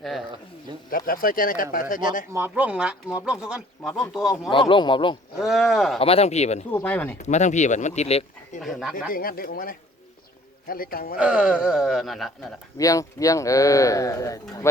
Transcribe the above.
จับใส่แกนะ จับปลาใส่แกนะ หมอบลงละ หมอบลงซะก่อน หมอบลงตัว เอาหัว หมอบลง หมอบลง เออ เอามาทางพี้บัดนี้ สู้ไปบัดนี้ มาทางพี้บัดนี้ มันติดเหล็ก หนัก นะ งัดเหล็กออกมานะ งัดเหล็กกลางมา เออ เออ นั่นละ นั่นละ เวียง เวียง เออ